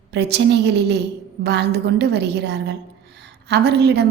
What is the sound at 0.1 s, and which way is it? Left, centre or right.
A woman's voice, right.